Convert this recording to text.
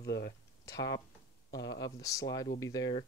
The top of the slide will be there.